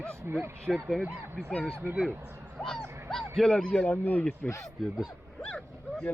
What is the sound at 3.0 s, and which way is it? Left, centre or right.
Speech, centre.